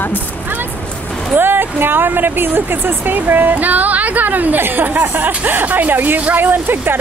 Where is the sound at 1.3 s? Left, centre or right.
Right.